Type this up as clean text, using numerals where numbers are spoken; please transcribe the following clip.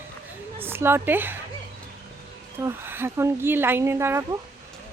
স্লটে। তো এখন গিয়ে লাইনে দাঁড়াবো।